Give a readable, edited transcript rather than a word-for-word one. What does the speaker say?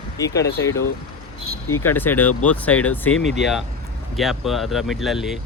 ಈ ಕಡೆ ಸೈಡು, ಈ ಕಡೆ side, both side same ಇದೆಯಾ ಗ್ಯಾಪ್ ಅದರ ಮಿಡ್ಲಲ್ಲಿ.